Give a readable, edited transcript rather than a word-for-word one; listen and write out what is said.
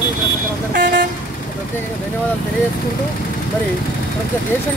ఇక్కడ ప్రజలందరూ ప్రత్యేకంగా ధన్యవాదాలు తెలియజేసుకుంటూ మరి ప్రొఫెసర్ జయశంకర్.